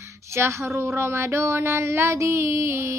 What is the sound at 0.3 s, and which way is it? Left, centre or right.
Speech, right.